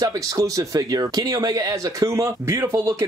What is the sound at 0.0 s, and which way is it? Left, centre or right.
Speech, right.